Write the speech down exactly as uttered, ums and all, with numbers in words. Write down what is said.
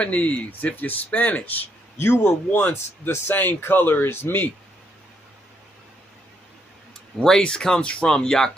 Japanese, if you're Spanish, you were once the same color as me. Race comes from